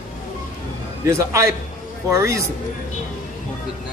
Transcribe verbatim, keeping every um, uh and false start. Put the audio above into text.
There's a hype for a reason.